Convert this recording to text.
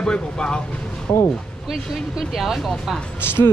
买500。哦。几条500？是。